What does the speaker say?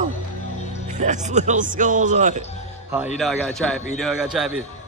That's little skulls on it. Oh, you know I gotta try it for you. You know I gotta try it for you.